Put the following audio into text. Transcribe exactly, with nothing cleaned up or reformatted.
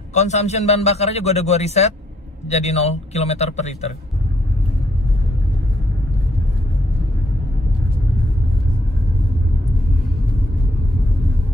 Consumption bahan bakarnya gue udah gue reset jadi nol kilometer per liter.